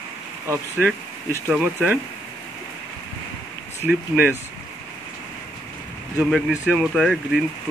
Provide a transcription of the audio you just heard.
Upset stomach and sleepiness. जो magnesium होता है ग्रीन।